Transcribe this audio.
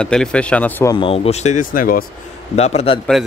Até ele fechar na sua mão. Gostei desse negócio. Dá pra dar de presente.